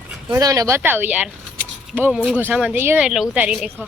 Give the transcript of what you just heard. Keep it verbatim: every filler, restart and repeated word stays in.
હું તમને બતાવું યાર, બહુ મોંઘો સામાન થઈ ગયો ને એટલે ઉતારી નાખો.